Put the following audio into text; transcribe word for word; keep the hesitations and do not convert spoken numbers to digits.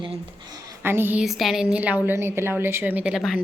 आणि ही स्टँड यांनी लावलं नाही, तर लावल्याशिवाय मी त्याला भांड.